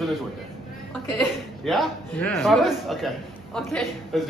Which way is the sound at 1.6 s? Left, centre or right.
Centre.